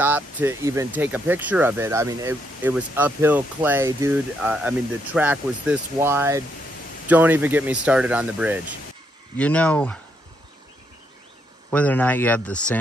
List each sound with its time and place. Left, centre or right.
0.0 s speech: centre
11.7 s speech: centre